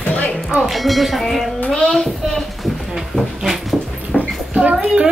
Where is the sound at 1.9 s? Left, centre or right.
Centre.